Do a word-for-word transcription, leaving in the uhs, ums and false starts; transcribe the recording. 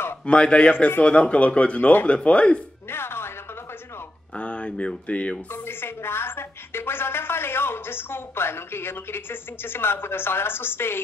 Mas daí a pessoa não colocou de novo depois? Não, ela não colocou de novo. Ai, meu Deus. Ficou meio sem graça. Depois eu até falei: "Oh, desculpa, não queria, eu não queria que você se sentisse mal, eu só assustei."